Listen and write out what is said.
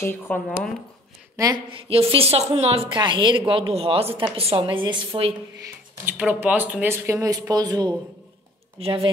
Econômico, né? E eu fiz só com 9 carreiras, igual do rosa, tá, pessoal? Mas esse foi de propósito mesmo, porque meu esposo já vem.